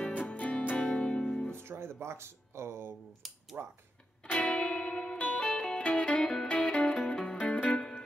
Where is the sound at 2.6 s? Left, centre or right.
Right.